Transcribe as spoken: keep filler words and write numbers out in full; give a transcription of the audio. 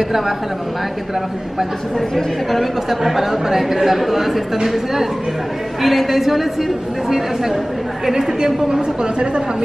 Qué trabaja la mamá, qué trabaja el papá. Entonces el estudio socioeconómico está preparado para detectar todas estas necesidades. Y la intención es decir, decir, o sea, en este tiempo vamos a conocer a esta familia.